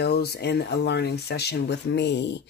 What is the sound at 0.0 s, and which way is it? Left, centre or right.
Speech, left.